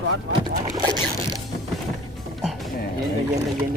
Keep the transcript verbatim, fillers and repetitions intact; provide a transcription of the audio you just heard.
เย็นเย็นเย็น